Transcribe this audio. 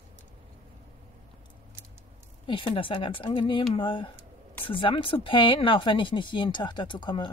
Ich finde das ja ganz angenehm, mal zusammen zu painten, auch wenn ich nicht jeden Tag dazu komme.